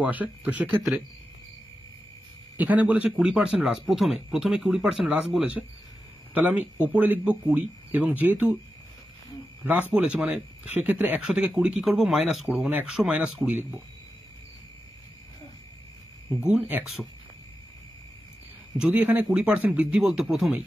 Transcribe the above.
আসে। তো সেক্ষেত্রে এখানে বলেছে 20% হ্রাস, প্রথমে 20% হ্রাস বলেছে, তাহলে আমি ওপরে লিখবো 20, এবং যেহেতু হ্রাস বলেছে মানে সেক্ষেত্রে 100 থেকে 20 কি করবো, মাইনাস করবো, মানে 100 মাইনাস 20 লিখবো, গুণ 100। যদি এখানে 20% বৃদ্ধি বলতো প্রথমেই,